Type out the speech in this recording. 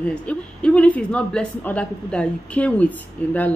Hands. Even if it's not blessing other people that you came with in that.